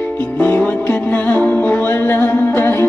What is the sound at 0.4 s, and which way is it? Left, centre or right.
Music, left.